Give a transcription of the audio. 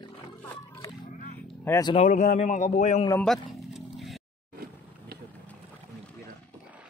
Ayan, so nahulog na namin mga kabuhay yung lambat.